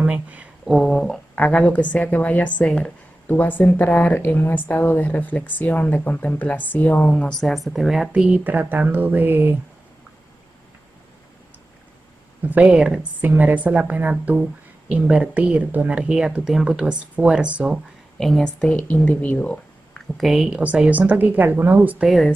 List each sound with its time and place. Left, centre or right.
0.0 s speech: centre
0.7 s speech: centre
1.3 s a woman's voice: centre
7.3 s speech: centre
8.1 s a woman's voice: centre
12.4 s a woman's voice: centre
18.1 s speech: centre
20.2 s a woman's voice: centre; by 22.0 s right
22.0 s speech: centre